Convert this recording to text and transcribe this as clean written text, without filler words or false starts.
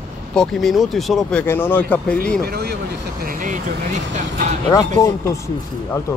Pochi minuti solo perché non ho il cappellino. Sì, però io voglio sapere, lei è giornalista? Racconto, sì, altro.